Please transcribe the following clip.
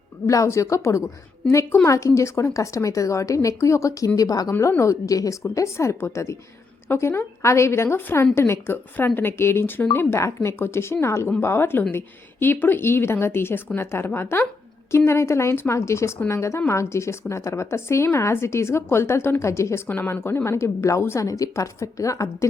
Blouse యొక్క పొడుగు. Neck marking చేసుకోవడం కష్టమవుతుంది కాబట్టి నెక్ యొక్క కింది భాగంలో నోట్ చేసేసుకుంటే సరిపోతుంది. ఓకేనా? అదేవిధంగా ఫ్రంట్ నెక్ 7 ఇంచులు ఉంది, బ్యాక్ నెక్ వచ్చేసి 4.25 అట్లు ఉంది. ఇప్పుడు ఈ విధంగా తీసేసుకున్న తర్వాత కిందనైతే లైన్స్ మార్క్ చేసేసుకున్నాం కదా, మార్క్ చేసేసుకున్న తర్వాత same as it ఈస్గా కొలతలతో కట్ చేసేసుకున్నాం అనుకోండి, మనకి బ్లౌజ్ అనేది పర్ఫెక్ట్గా అద్దె.